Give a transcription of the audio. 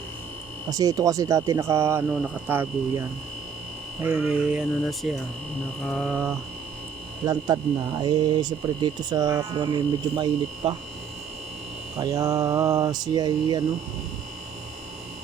Kasi ito kasi dati nakatago yan. Ngayon eh ano na siya, naka lantad na. Eh siyempre dito sa kuwan eh, medyo mainit pa. Kaya siya ay ano.